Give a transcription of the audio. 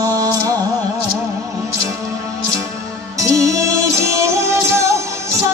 离别的。